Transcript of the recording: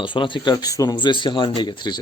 Sonra tekrar pistonumuzu eski haline getireceğiz.